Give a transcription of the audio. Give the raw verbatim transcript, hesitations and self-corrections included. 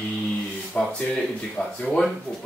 Die partielle Integration, wobei